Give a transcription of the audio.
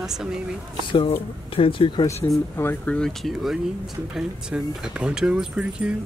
So maybe. So to answer your question, I like really cute leggings and pants, and that poncho was pretty cute.